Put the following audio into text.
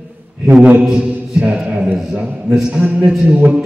ሕይወት ሲያጣ ለዛ ነፃነትህ ወጥቶ።